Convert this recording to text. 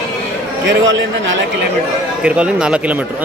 ಕೆರ್ಗೋಲಿಂದ 4 kilometre. ಕಿರ್ಗಾಲಿಂದ 4 kilometre.